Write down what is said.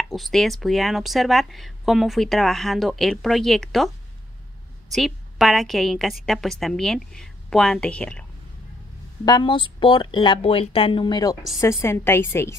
Ustedes pudieran observar cómo fui trabajando el proyecto, ¿sí? Para que ahí en casita pues también puedan tejerlo. Vamos por la vuelta número 66.